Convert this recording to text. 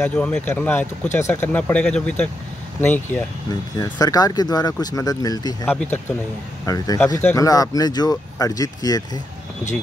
जो हमें करना है तो कुछ ऐसा करना पड़ेगा जो अभी तक नहीं किया है। नहीं किया। सरकार के द्वारा कुछ मदद मिलती है? अभी तक तो नहीं है। अभी तक मतलब आपने जो अर्जित किए थे जी।